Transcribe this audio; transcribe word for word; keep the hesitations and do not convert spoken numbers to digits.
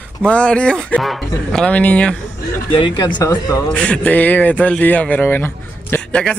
Mario. Hola, mi niño. Ya bien cansados todos. Sí, güey, todo el día, pero bueno. Ya casi.